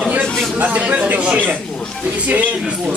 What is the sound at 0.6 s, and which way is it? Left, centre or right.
A man's voice, right.